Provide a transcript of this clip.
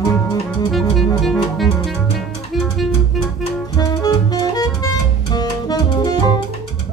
(no speech)